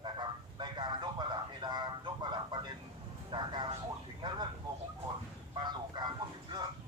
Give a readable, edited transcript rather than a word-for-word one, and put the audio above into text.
นะครับ ในการยกระดับเพดานยกระดับประเด็นจากการพูดถึงแค่เรื่องตัวบุคคลมาสู่การพูดถึงเรื่อง